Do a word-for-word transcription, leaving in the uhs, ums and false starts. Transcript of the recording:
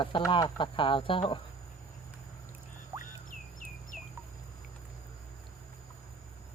สลากปลาขาวเจ้า